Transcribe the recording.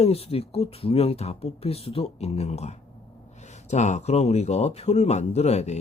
명일 수도 있고 두 명이 다 뽑힐 수도 있는 거야. 자, 그럼 우리가 표를 만들어야 돼.